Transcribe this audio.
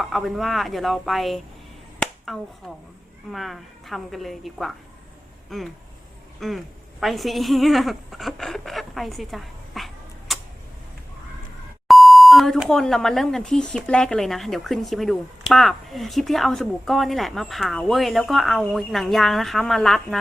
เอาเป็นว่าเดี๋ยวเราไป เอาของมาทำกันเลยดีกว่า ไปสิ ไปสิจ้ะไป เออทุกคนเรามาเริ่มกันที่คลิปแรกกันเลยนะ เดี๋ยวขึ้นคลิปให้ดูป้าบคลิปที่เอาสบู่ก้อนนี่แหละมาผ่าเว้ย แล้วก็เอาหนังยางนะคะ มารัดนะ